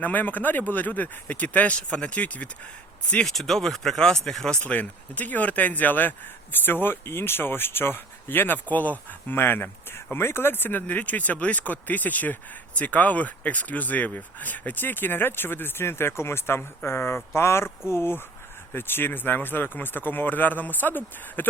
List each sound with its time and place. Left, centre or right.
0.0 s speech: left
3.2 s speech: centre
4.6 s speech: centre